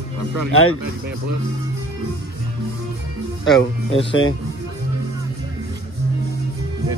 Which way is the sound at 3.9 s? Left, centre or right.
Centre.